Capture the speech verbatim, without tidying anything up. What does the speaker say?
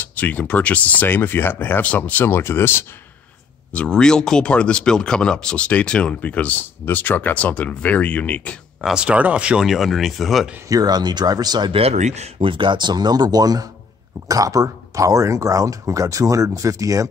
So you can purchase the same if you happen to have something similar to this. There's a real cool part of this build coming up, so stay tuned because this truck got something very unique. I'll start off showing you underneath the hood. Here on the driver's side battery, we've got some number one copper power and ground. We've got two hundred fifty amp.